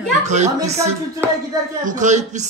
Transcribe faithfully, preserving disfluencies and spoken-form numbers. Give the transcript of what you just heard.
Bu kayıt bitsin. Amerikan kültürüne giderken Bu kayıt bitsin.